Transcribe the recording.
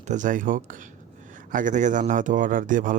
তো যাই হোক, আগে থেকে জানলে হয়তো অর্ডার দিয়ে ভালো।